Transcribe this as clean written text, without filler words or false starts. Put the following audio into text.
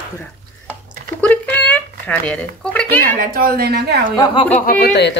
कुकुरी खाने अरे। यिनीहरूलाई चल्दैन क्या अब यो। क ख क ख पो त यो त।